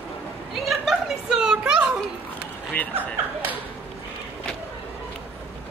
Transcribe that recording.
Ingrid, mach nicht so, komm! Weird.